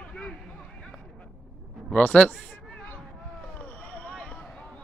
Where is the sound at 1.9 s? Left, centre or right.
Centre.